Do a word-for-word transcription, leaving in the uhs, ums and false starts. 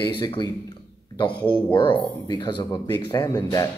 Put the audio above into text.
Basically the whole world because of a big famine that.